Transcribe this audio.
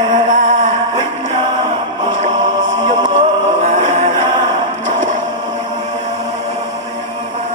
Baba.